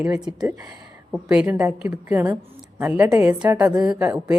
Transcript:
വെച്ചിട്ട് ഉപ്പേരി ഉണ്ടാക്കി എടുക്കുകയാണ്. നല്ല ടേസ്റ്റാട്ടോ അത്. ഉപ്പേരി.